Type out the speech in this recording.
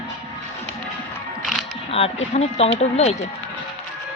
আর এখানে টমেটোগুলো এই যে।